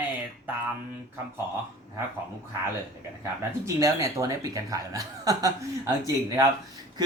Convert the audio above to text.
ตามคำขอนะครับของลูกค้าเลยกันนะครับนะจริงๆแล้วเนี่ยตัวนี้ปิดการขายแล้วนะ เอาจริงๆนะครับ